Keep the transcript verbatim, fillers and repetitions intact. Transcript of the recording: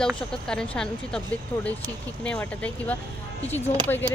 जाऊ शकत, कारण शानूची तब्येत थोडीशी ठीक नाही वाटत आहे किंवा तिची झोप वगैरे.